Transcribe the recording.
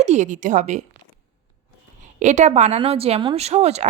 দিয়ে দিতে হবে। এটা বানানো যেমন সহজ।